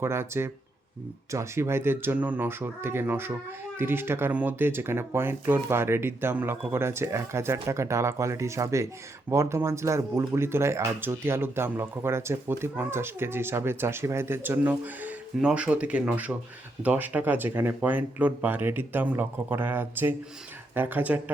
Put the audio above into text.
করা আছে চাষি ভাইদের জন্য 900 থেকে 930 টাকার মধ্যে, যেখানে পয়েন্ট লোড বা রেডির দাম লক্ষ্য করা আছে 1000 টাকা ডালা কোয়ালিটি হিসাবে। বর্ধমান জেলার বুলবুলিতলায় আজ জ্যোতি আলুর দাম লক্ষ্য করা আছে প্রতি 50 কেজি হিসাবে চাষি ভাইদের জন্য 900 থেকে 910 টাকা, যেখানে পয়েন্ট লোড বা রেডির দাম লক্ষ্য করা যাচ্ছে 1000 টাকা।